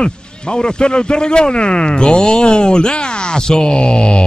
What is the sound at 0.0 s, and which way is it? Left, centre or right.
Speech, left.